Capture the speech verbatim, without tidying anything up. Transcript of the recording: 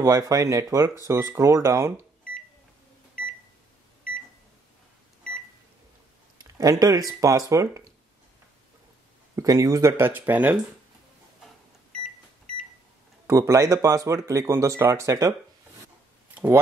Wi-Fi network, so scroll down, enter its password. You can use the touch panel. To apply the password, click on the start setup.